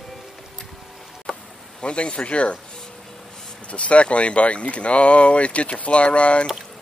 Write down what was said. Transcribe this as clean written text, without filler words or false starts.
One thing for sure, it's a Sackline bite, and you can always get your fly rod.